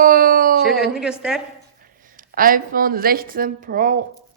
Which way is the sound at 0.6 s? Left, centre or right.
Left.